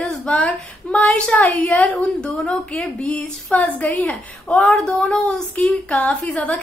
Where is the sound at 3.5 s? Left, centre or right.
Left.